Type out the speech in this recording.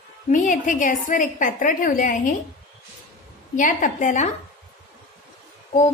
मी येथे गॅसवर एक पात्र ठेवले आहे. यात आपल्याला.